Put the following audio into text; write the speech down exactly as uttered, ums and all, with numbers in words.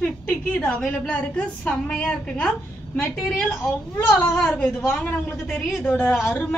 ஃபிஃப்டிக்கு இது அவைலபிளா இருக்கு. செம்மையா இருக்குங்க. மெட்டீரியல் அவ்வளோ அழகா இருக்கும். இது வாங்கினவங்களுக்கு தெரியும் இதோட அருமை.